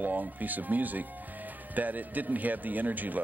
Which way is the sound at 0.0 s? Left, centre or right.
Right.